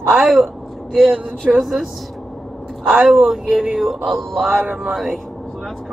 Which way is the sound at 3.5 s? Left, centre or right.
Centre.